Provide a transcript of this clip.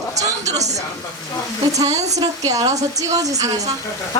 처음 들었어. 네, 자연스럽게 알아서 찍어주세요. 알아서.